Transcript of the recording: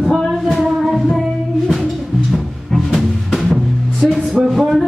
Point that I made. Chicks were born.